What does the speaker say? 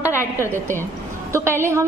Add कर देते हैं। तो पहले हम